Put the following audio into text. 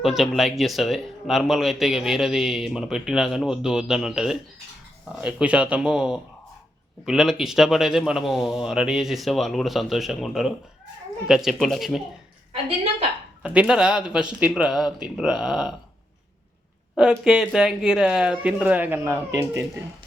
కొంచెం లైక్ చేస్తుంది. నార్మల్గా అయితే ఇక వేరేది మనం పెట్టినా కానీ వద్దు వద్దు అని అంటుంది. ఎక్కువ శాతము పిల్లలకి ఇష్టపడేదే మనము రెడీ చేసి ఇస్తే వాళ్ళు కూడా సంతోషంగా ఉంటారు. ఇంకా చెప్పు లక్ష్మి. అది తిన్నాక. అది తిన్నరా? అది ఫస్ట్ తినరా, తినరా. Okay, thank you రా. తినరా కన్నా, తిని తిని తిని.